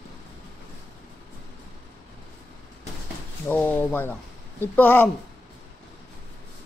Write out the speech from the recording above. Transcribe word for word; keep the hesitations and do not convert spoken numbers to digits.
おー、うまいな。いっぷんはん。